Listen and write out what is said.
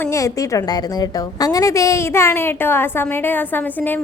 മുന്നേ എത്തിയിട്ടുണ്ടായിരുന്നു കേട്ടോ. അങ്ങനെ ദേ ഇതാണ് കേട്ടോ ആസാമയുടെ ആസാമച്ചിന്റെയും.